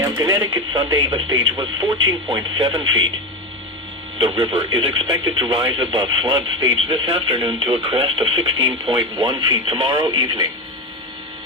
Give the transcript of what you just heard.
Connecticut Sunday, the stage was 14.7 feet. The river is expected to rise above flood stage this afternoon to a crest of 16.1 feet tomorrow evening.